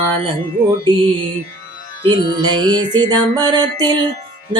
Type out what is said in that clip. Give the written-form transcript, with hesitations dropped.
ஆலங்குடி தில்லை சிதம்பரத்தில்.